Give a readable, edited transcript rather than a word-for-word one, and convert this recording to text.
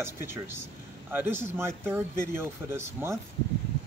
Pictures. This is my third video for this month.